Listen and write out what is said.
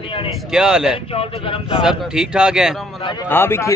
क्या हाल है? सब ठीक ठाक है? हाँ भी।